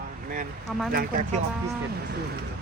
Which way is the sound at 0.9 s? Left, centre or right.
Right.